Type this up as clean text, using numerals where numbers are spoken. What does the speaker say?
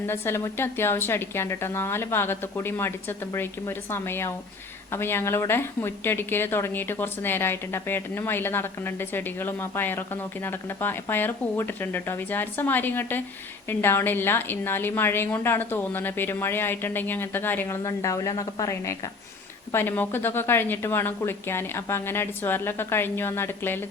എന്താ വെച്ചാൽ മുറ്റം അത്യാവശ്യം അടിക്കാണ്ട് കേട്ടോ. നാല് ഭാഗത്ത് കൂടി മടിച്ചെത്തുമ്പോഴേക്കും ഒരു സമയമാവും. അപ്പോൾ ഞങ്ങളിവിടെ മുറ്റടിക്കൽ തുടങ്ങിയിട്ട് കുറച്ച് നേരമായിട്ടുണ്ട്. അപ്പോൾ ഏട്ടനും അതിൽ നടക്കുന്നുണ്ട്, ചെടികളും ആ പയറൊക്കെ നോക്കി നടക്കുന്നുണ്ട്. പയർ പൂവിട്ടിട്ടുണ്ട് കേട്ടോ. വിചാരിച്ച മാതിരി ഇങ്ങോട്ട് ഉണ്ടാവണില്ല. എന്നാൽ ഈ മഴയും കൊണ്ടാണ് തോന്നുന്നത്. പെരുമഴയായിട്ടുണ്ടെങ്കിൽ അങ്ങനത്തെ കാര്യങ്ങളൊന്നും ഉണ്ടാവില്ല എന്നൊക്കെ പറയണേക്കാം. അപ്പം അനുമോക്ക് ഇതൊക്കെ കഴിഞ്ഞിട്ട് വേണം കുളിക്കാൻ. അപ്പം അങ്ങനെ അടിച്ചുവാരലൊക്കെ കഴിഞ്ഞു വന്ന് അടുക്കളയിൽ.